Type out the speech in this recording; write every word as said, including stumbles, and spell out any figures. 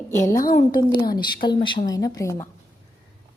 ఎలా ఉంటుంది ఆ నిష్కల్మషమైన ప్రేమ?